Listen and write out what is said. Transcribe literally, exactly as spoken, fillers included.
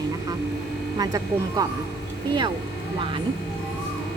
นะคะ มันจะกลมกล่อมเปรี้ยวหวาน